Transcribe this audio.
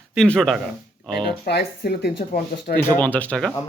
300 টাকা। এটার প্রাইস ছিল 350 টাকা। 350 টাকা। আমরা।